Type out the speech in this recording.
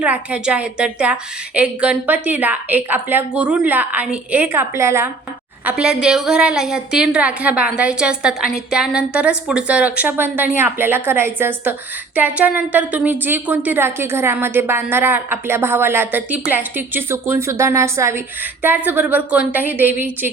राख्या ज्या आहेत तर त्या एक गणपतीला, एक आपल्या गुरूंना आणि एक आपल्याला आपल्या देवघराला ह्या 3 राख्या बांधायच्या असतात आणि त्यानंतरच पुढचं रक्षाबंधन हे आपल्याला करायचं असतं. त्याच्यानंतर तुम्ही जी कोणती राखी घरामध्ये बांधणार आहात आपल्या भावाला तर ती प्लॅस्टिकची चुकूनसुद्धा नसावी. त्याचबरोबर कोणत्याही देवीची.